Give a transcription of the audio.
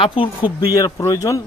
আপুর খুব বিয়ের প্রয়োজন।